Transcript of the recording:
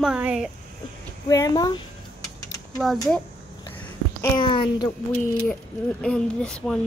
My grandma loves it, and this one.